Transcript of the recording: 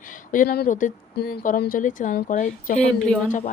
ওই জন্য আমি রোদের গরম জলে স্নান করাই। যখন নিম্নচাপ।